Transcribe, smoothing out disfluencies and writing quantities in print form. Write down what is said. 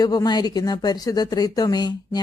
രൂപമായിരിക്കുന്ന പരിശുദ്ധ ത്രിത്വമേ,